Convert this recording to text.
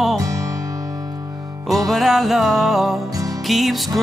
Oh, but our love keeps growing.